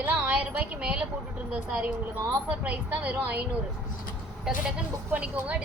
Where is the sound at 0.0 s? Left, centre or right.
Centre.